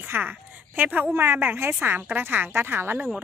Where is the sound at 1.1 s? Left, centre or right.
Right.